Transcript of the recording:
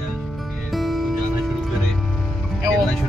ये जाना शुरू करे, खेलना शुरू।